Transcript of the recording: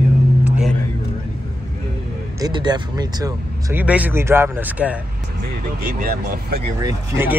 Yeah. They did that for me too. So you basically driving a scat. They gave me that motherfucking red key.